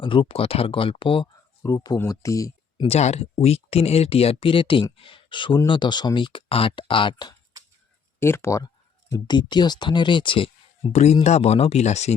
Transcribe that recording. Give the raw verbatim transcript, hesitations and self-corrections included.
রূপকথার গল্প রূপমতি, যার উইক তিন এর টিআরপি রেটিং শূন্য দশমিক আট আট। এরপর দ্বিতীয় স্থানে রয়েছে বৃন্দাবন বিলাসিনী।